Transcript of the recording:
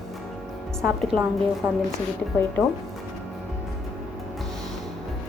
சாப்பிட்டுக்கலாம் அங்கேயே உட்காந்துன்னு சொல்லிட்டு போயிட்டோம்.